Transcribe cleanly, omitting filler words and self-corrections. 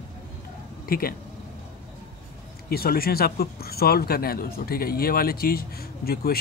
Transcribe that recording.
ठीक है। ये सॉल्यूशंस आपको सॉल्व करना है दोस्तों, ठीक है। ये वाले चीज़ जो क्वेश्चन।